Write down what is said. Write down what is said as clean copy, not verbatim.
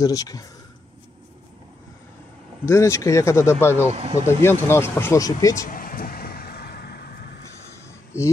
Дырочка. Дырочка. Я когда добавил хладагент, она уж пошло шипеть. И